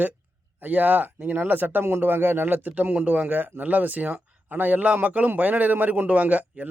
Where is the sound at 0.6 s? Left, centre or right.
Right.